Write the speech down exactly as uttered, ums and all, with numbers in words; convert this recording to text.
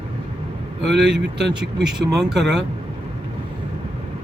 Öyle İzmit'ten çıkmıştım Ankara.